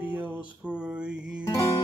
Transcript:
Videos for you.